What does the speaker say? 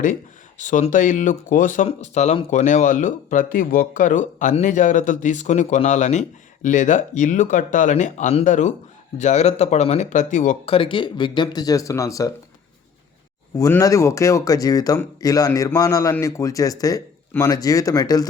సొంత ఇల్లు కోసం స్థలం కొనేవాళ్ళు ప్రతి ఒక్కరూ అన్ని జాగ్రత్తలు తీసుకొని కొనాలని లేదా ఇల్లు కట్టాలని అందరూ జాగ్రత్త పడమని ప్రతి ఒక్కరికి విజ్ఞప్తి చేస్తున్నాను సార్. ఉన్నది ఒకే ఒక్క జీవితం. ఇలా నిర్మాణాలన్నీ కూల్చేస్తే మన జీవితం ఎటెళ్తుంది?